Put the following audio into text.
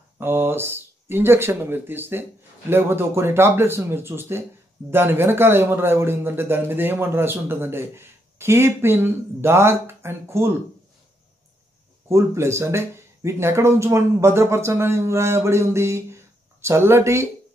Injection మీరు తీస్తే, లేకపోతే కొన్ని టాబ్లెట్స్ని మీరు చూస్తే దాని వెనకాల ఏమని రాయబడి ఉందంటే, దాని మీద ఏమని రాసి ఉంటుందంటే keep in dark and cool place. అంటే వీటిని ఎక్కడ ఉంచమని భద్రపరచండి అని రాయబడి ఉంది? చల్లటి.